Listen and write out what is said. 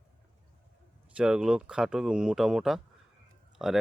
চারাগুলো খাটো এবং মোটা মোটা। আর।